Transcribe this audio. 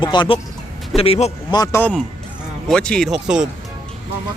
อุปกรณ์พวกจะมีพวกหม้อต้ม หัวฉีด 6 สูบ หม้อ